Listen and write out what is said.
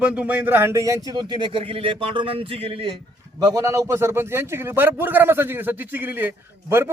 बंधू महेंद्र हांडे यांची 2-3 एकर गेलेली आहे, पांडुरंगांची गेलेली आहे, भगवानाला उपसरपंच यांची गेली, भरपूर ग्रामस्थांची गेली, सतीची गेलेली आहे भरपूर.